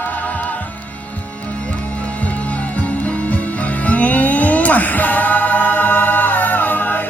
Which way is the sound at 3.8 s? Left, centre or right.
Left.